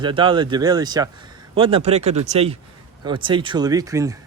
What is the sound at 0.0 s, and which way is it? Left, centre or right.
Speech, centre.